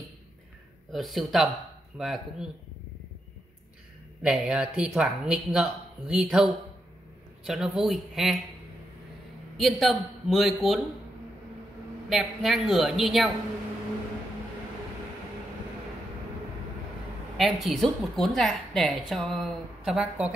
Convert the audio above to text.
Sưu tầm và cũng để thi thoảng nghịch ngợm ghi thâu cho nó vui ha. Yên tâm, 10 cuốn đẹp ngang ngửa như nhau. Em chỉ rút một cuốn ra để cho các bác có.